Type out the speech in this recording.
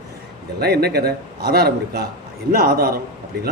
இதெல்லாம் என்ன கதை? ஆதாரம் இருக்கா? என்ன ஆதாரம் அப்படின்னா.